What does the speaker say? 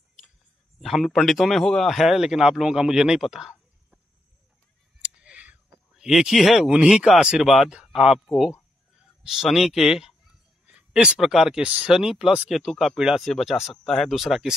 हम पंडितों में होगा है, लेकिन आप लोगों का मुझे नहीं पता। एक ही है, उन्हीं का आशीर्वाद आपको शनि के इस प्रकार के शनि प्लस केतु का पीड़ा से बचा सकता है, दूसरा किसी।